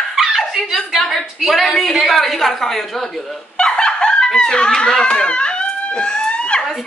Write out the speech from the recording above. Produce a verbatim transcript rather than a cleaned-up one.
She just got her teeth. What that mean? You gotta, you gotta call your drug dealer and tell him you love him.